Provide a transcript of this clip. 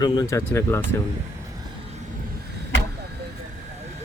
నుంచి వచ్చిన గ్లాసే ఉంది.